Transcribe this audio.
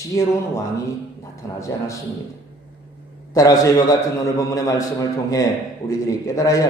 지혜로운 왕이 나타나지 않았습니다. 따라서 이와 같은 오늘 본문의 말씀을 통해 우리들이 깨달아야